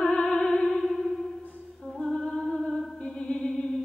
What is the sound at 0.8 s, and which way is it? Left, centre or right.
Music, centre.